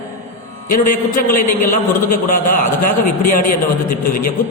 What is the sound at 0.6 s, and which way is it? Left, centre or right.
A man's voice, left.